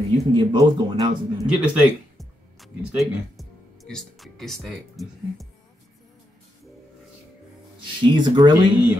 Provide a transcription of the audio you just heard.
You can get both going out to dinner. Get the steak. Get the steak, man. Get steak. She's grilling.